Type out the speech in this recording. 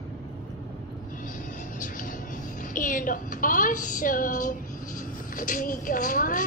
And also, we got.